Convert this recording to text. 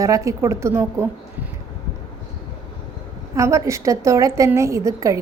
തയ്യാറാക്കി കൊടുത്തു നോക്കൂ. അവർ ഇഷ്ടത്തോടെ തന്നെ ഇത് കഴിക്കും.